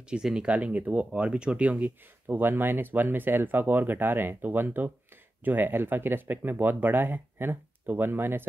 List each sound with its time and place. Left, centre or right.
0.1 s speech: centre; by 8.5 s right